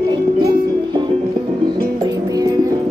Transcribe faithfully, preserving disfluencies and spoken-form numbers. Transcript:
Like this we have to prepare the.